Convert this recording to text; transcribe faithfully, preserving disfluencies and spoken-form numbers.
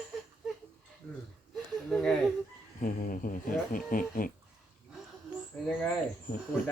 อืมเป็นยังไง เป็นยังไงพูด